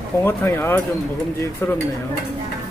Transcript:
홍어탕이 아주 먹음직스럽네요.